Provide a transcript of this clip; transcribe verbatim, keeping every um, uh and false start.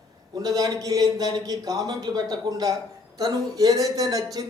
ఉన్నదానికి లేని దానికి కామెంట్లు పెట్టకుండా తను ఏదైతే నచ్చిందో.